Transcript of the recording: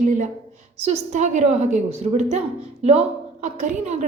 ಸುಸ್ತಾಗಿರೋ ಹಾಗೆ ಉಸಿರು ಬಿಡ್ತಾ, ಲೋ, ಆ ಕರಿನಾಗಣ.